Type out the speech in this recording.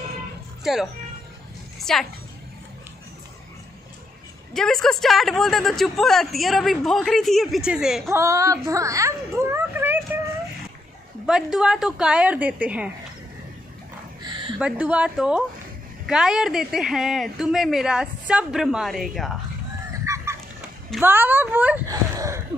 चलो स्टार्ट। जब इसको स्टार्ट बोलते हैं तो चुप हो जाती है, और अभी भौंक रही थी ये पीछे से। हाँ, भौंक रही थी। बद्दुआ तो कायर देते हैं, बद्दुआ तो कायर देते हैं, तुम्हें मेरा सब्र मारेगा। वाह वाह बोल।